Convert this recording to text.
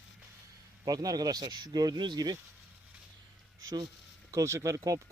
Bakın arkadaşlar, şu gördüğünüz gibi şu kılçıkları.